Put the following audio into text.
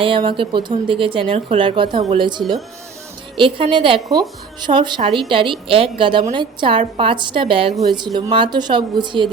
আমাকে প্রথম দিকে চ্যানেল খোলার কথা বলেছিল। এখানে দেখো সব শাড়ি টাড়ি এক গাদা, মনে হয় 4-5টা ব্যাগ হয়েছিল। মা তো সব গুছিয়ে।